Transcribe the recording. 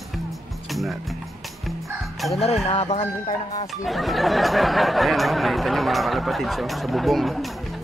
Zoom natin. Maganda rin, naabangan rin tayo ng ahas dito. Ayan oh, nakita nyo mga kalapatids oh, sa bubong oh.